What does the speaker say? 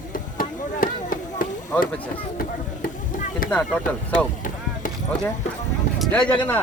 और 50। कितना total? 100। Okay, जय जगन्नाथ।